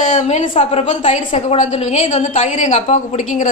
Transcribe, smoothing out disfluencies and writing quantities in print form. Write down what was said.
மீன் சாப்பிட்றப்ப வந்து தயிர் சேர்க்கக்கூடாதுன்னு சொல்லுவீங்க. இது வந்து தயிர் எங்கள் அப்பாவுக்கு பிடிக்குங்கிற.